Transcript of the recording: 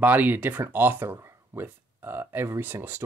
Embodied a different author with every single story.